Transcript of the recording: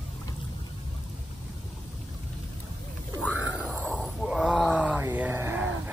Oh yeah.